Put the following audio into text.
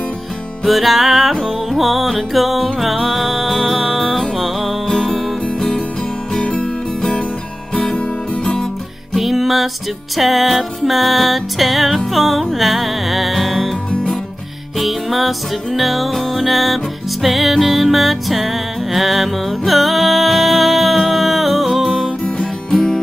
But I don't wanna go wrong. He must have tapped my telephone line. He must have known I'm spending my time alone.